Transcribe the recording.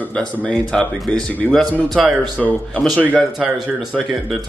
That's the main topic, basically. We got some new tires, so I'm gonna show you guys the tires here in a second.